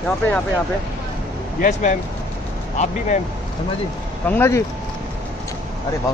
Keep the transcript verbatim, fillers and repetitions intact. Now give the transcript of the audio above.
यहाँ पे यहाँ पे यहाँ पे। यस मैम, आप भी मैम। कंगना जी, कंगना जी। अरे।